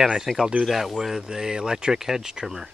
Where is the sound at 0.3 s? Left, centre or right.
Centre.